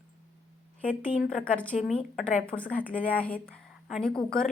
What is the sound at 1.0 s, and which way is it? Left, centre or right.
Speech, left.